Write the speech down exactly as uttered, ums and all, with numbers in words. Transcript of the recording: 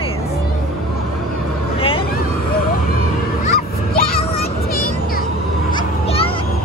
Yeah. A skeleton! A skeleton!